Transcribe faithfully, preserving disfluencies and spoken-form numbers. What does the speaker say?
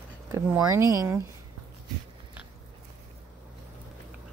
Good morning.